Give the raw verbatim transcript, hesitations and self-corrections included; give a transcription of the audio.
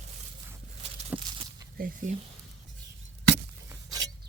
ใส่เสียม